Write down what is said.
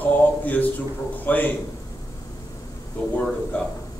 Call is to proclaim the Word of God.